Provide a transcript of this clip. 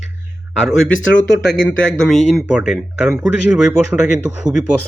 আর ওই পৃষ্ঠার উত্তরটা কিন্তু একদমই ইম্পর্টেন্ট, কারণ কুটির শিল্প এই প্রশ্নটা কিন্তু খুবই।